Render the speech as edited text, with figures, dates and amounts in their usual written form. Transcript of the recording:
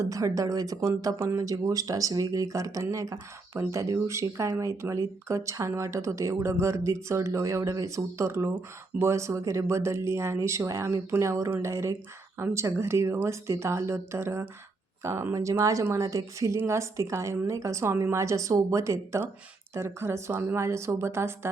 धडधड व्हायचं कोणतं पण म्हणजे गोष्ट अशी वेगळी करताना नाही का. पण त्या दिवशी काय माहीत मला इतकं छान वाटत होतं. एवढं गर्दीत चढलो, एवढ्या वेळेस उतरलो, बस वगैरे बदलली आणि शिवाय आम्ही पुण्यावरून डायरेक्ट आमच्या घरी व्यवस्थित आलो. तर का म्हणजे माझ्या मनात एक फिलिंग असते कायम नाही का, स्वामी माझ्यासोबत आहेत. तर खरंच स्वामी माझ्यासोबत असतात.